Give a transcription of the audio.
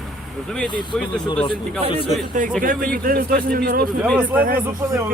Розумієте, відповідно, що то синдикат. Розумієте? Якби ви їхали в безпечне місто, розумієте? Я вас ледве зупинив.